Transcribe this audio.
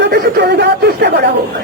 দেশে চলে যাওয়ার চেষ্টা করা হোক।